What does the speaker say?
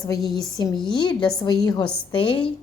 Своєї сім'ї, для своїх гостей.